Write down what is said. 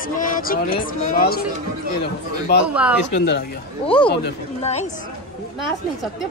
और ये बाल, ये देखो, ये बाल इसके अंदर आ गया। अब देखो। नाइस। नाच नहीं सकते।